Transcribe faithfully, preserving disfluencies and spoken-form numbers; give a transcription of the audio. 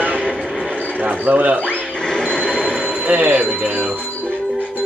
Now blow it up. There we go.